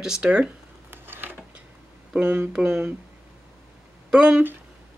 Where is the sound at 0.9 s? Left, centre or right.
Right.